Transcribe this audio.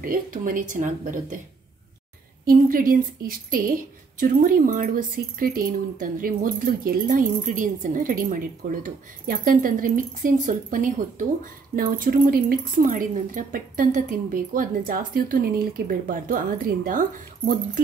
ತುಂಬಾ ಚೆನ್ನಾಗಿ ಬರುತ್ತೆ. ಇಂಗ್ರೀಡಿಯೆಂಟ್ಸ್ ಇಷ್ಟೇ. ಚುರುಮುರಿ ಮಾಡುವ ಸೀಕ್ರೆಟ್ ಏನು ಅಂತಂದರೆ ಮೊದಲು ಎಲ್ಲ ಇಂಗ್ರೀಡಿಯೆಂಟ್ಸನ್ನು ರೆಡಿ ಮಾಡಿಟ್ಕೊಳ್ಳೋದು. ಯಾಕಂತಂದರೆ ಮಿಕ್ಸಿಂಗ್ ಸ್ವಲ್ಪನೇ ಹೊತ್ತು ನಾವು ಚುರುಮುರಿ ಮಿಕ್ಸ್ ಮಾಡಿದ ನಂತರ ಪಟ್ಟಂತ ತಿನ್ನಬೇಕು, ಅದನ್ನ ಜಾಸ್ತಿ ಹೊತ್ತು ನೆನೆಯಲಿಕ್ಕೆ ಬಿಡಬಾರ್ದು. ಆದ್ದರಿಂದ ಮೊದಲು.